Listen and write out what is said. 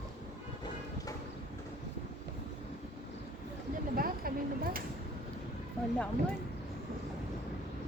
Ano na ba? Kami na ba? Wala man.